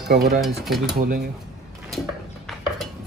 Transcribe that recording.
Cover है, इसको भी खोलेंगे।